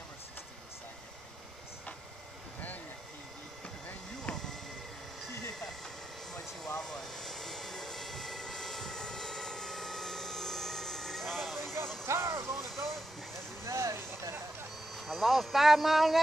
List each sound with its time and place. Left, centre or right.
4.3 s a sound: centre
6.8 s vehicle: centre
12.1 s vehicle: right
12.5 s vehicle: centre
13.7 s vehicle: right
15.0 s vehicle: centre